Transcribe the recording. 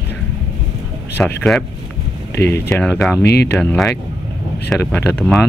Subscribe di channel kami dan like, share kepada teman.